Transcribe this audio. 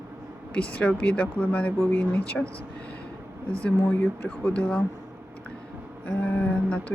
Після обіду, коли в мене був вільний час, зимою приходила на той.